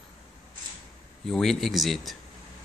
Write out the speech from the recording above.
You will exit.